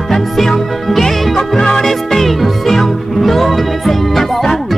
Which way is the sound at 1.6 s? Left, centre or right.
Centre.